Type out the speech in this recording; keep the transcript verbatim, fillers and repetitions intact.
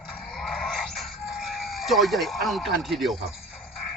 จอใหญ่อลังการทีเดียวครับ